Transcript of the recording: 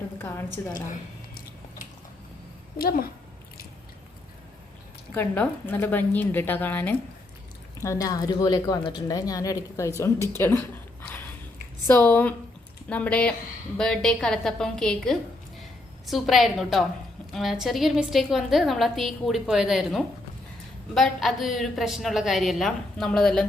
ഒന്ന് കാണിച്ചു തരാം. ഇതമ്മ കണ്ടോ, നല്ല ഭംഗിയുണ്ട് കേട്ടോ കാണാൻ. അതിന്റെ ആര് പോലെയൊക്കെ വന്നിട്ടുണ്ട്. ഞാനും ഇടയ്ക്ക് കഴിച്ചുകൊണ്ടിരിക്കുകയാണ്. സോ നമ്മുടെ ബർത്ത്ഡേ കലത്തപ്പം കേക്ക് സൂപ്പറായിരുന്നു കേട്ടോ. ചെറിയൊരു മിസ്റ്റേക്ക് വന്ന് നമ്മൾ ആ തീ കൂടിപ്പോയതായിരുന്നു. ബട്ട് അതൊരു പ്രശ്നമുള്ള കാര്യമല്ല, നമ്മളതെല്ലാം.